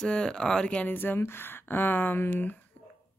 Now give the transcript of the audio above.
Organism.